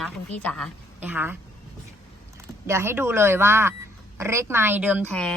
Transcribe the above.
นะคุณพี่จ๋านะคะ เดี๋ยวให้ดูเลยว่า เลขไมล์เดิมแท้